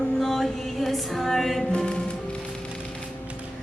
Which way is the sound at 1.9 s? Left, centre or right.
Left.